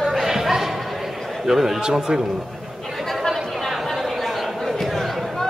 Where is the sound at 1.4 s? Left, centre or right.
Centre.